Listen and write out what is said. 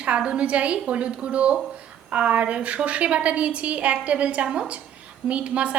স্বাদ অনুযায়ী হলুদ গুঁড়ো আর সর্ষে বাটা নিয়েছি 1 টেবিল চামচ, মিট মশলা।